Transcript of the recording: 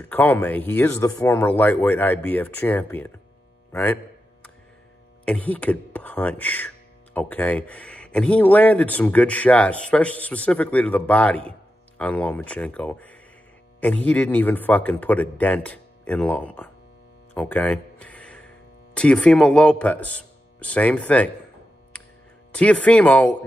Commey, he is the former lightweight IBF champion, right? And he could punch, okay? And he landed some good shots, especially specifically to the body on Lomachenko. And he didn't even fucking put a dent in Loma, okay? Teofimo Lopez, same thing. Teofimo